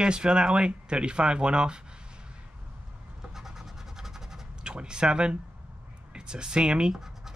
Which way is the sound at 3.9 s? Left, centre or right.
Centre.